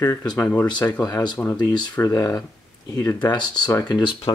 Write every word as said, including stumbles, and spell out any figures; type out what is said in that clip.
Because my motorcycle has one of these for the heated vest, so I can just plug